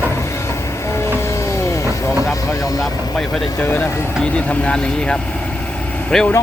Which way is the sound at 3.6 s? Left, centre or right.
Left.